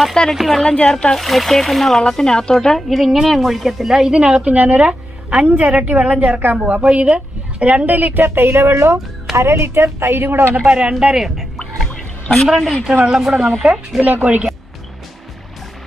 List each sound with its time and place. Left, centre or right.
0.1 s a woman's voice: centre
0.7 s a woman's voice: centre
1.2 s speech: centre
2.0 s a woman's voice: centre
2.9 s a woman's voice: centre; by 5.5 s right
5.6 s a woman's voice: right
6.5 s a woman's voice: right
8.4 s a man's voice: right
10.7 s a woman's voice: centre
11.1 s speech: centre
11.9 s music: centre
12.4 s speech: centre
14.2 s a woman's voice: right